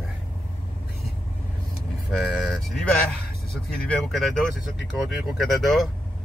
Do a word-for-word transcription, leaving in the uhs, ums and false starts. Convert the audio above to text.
Il fait... C'est l'hiver. C'est ça qui est l'hiver au Canada, c'est ça qui est conduire au Canada.